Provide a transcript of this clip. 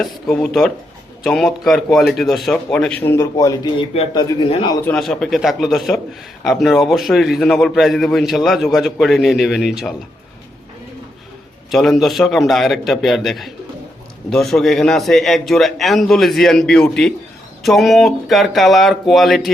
কবুতর, চমৎকার কোয়ালিটি দর্শক, অনেক সুন্দর কোয়ালিটি। এই পেয়ারটা যদি নেন, আলোচনা সাপেক্ষে থাকলো দর্শক, আপনার অবশ্যই রিজনেবল প্রাইসে দেবো ইনশাল্লাহ, যোগাযোগ করে নিয়ে নেবেন ইনশাল্লাহ। চলেন দর্শক, আমরা আরেকটা পেয়ার দেখাই। দর্শক, এখানে আছে এক জোড়া অ্যান্ডালুসিয়ান বিউটি, চমৎকার কালার কোয়ালিটি।